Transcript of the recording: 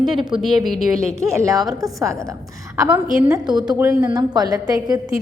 എന്റെ ഒരു പുതിയ വീഡിയോയിലേക്ക് എല്ലാവർക്കും സ്വാഗതം. അപ്പം ഇന്ന് തൂത്തുക്കുടിയിൽ നിന്നും കൊല്ലത്തേക്ക്.